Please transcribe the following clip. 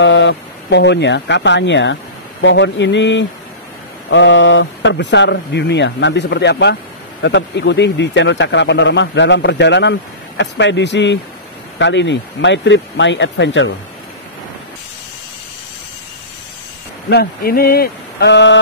Pohonnya, katanya pohon ini terbesar di dunia. Nanti seperti apa? Tetap ikuti di channel Cakra Panorama dalam perjalanan ekspedisi kali ini, My Trip My Adventure. Nah, ini.